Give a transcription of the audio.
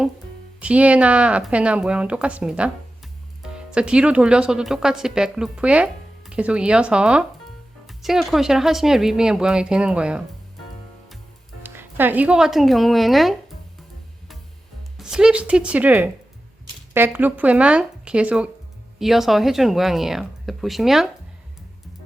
뒤에나 앞에나 모양은 똑같습니다. 그래서 뒤로 돌려서도 똑같이 back loop에 계속 이어서 single crochet를 하시면 ribbing의 모양이 되는 거예요. 자, 이거 같은 경우에는 slip stitch를 back loop에만 계속 이어서 해준 모양이에요. 그래서 보시면.